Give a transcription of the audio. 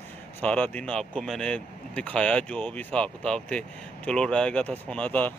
सारा दिन आपको मैंने दिखाया जो भी हिसाब किताब थे। चलो रह गया था सोना था।